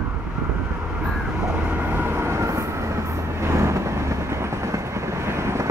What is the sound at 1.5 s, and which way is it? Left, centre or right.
Train, right.